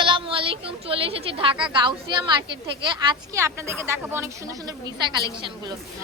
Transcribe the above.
আসসালামু আলাইকুম, চলে এসেছি ঢাকা গাউসিয়া মার্কেট থেকে। আজকে আপনাদেরকে দেখাবো অনেক সুন্দর সুন্দর ভিসা কালেকশনগুলো।